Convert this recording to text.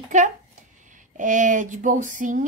É de bolsinha.